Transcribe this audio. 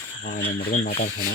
ನಮ್ಮ ಹುಡುಗನ ಮಾತಾಡ್ಸೋಣ.